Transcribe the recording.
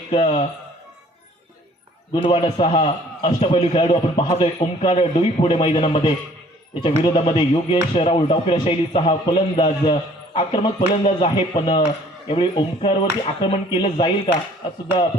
एक गुणवान असा हा अष्टपैलू खेळाडू आपण पाहतोय ओंकार डोईफोडे मैदानामध्ये. त्याच्या विरोधामध्ये योगेश राऊळ, डावखुऱ्या शैलीचा हा फलंदाज, आक्रमक फलंदाज आहे. पण यावेळी ओंकारवरती आक्रमण केलं जाईल का, हा सुद्धा.